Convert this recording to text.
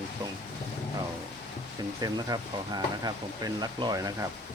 ตรงเอาเต็มๆนะครับเขาหานะครับ ผมเป็นลักลอยนะครับ